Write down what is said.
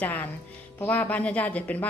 จารย์ เพราะว่าบ้านญาติๆจะเป็นบ้าน